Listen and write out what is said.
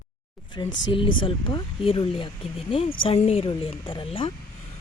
Friends, ಇಲ್ಲಿ ಸ್ವಲ್ಪ ಈರುಳ್ಳಿ ಹಾಕಿದ್ದೀನಿ, ಸಣ್ಣ ಈರುಳ್ಳಿ ಅಂತಾರಲ್ಲ.